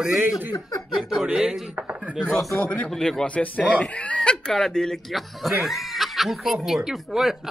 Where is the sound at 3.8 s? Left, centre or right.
Left; by 4.9 s centre.